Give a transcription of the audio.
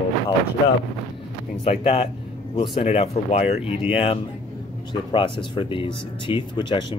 We'll polish it up, things like that. We'll send it out for wire EDM, which is the process for these teeth, which actually